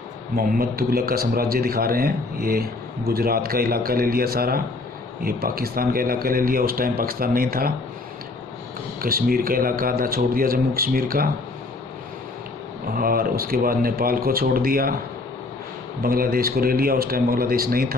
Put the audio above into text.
मोहम्मद तुगलक का साम्राज्य दिखा रहे हैं। ये गुजरात का इलाका ले लिया सारा, ये पाकिस्तान का इलाका ले लिया, उस टाइम पाकिस्तान नहीं था। कश्मीर का इलाका आधा छोड़ दिया, जम्मू कश्मीर का, और उसके बाद नेपाल को छोड़ दिया, बांग्लादेश को ले लिया, उस टाइम बांग्लादेश नहीं था।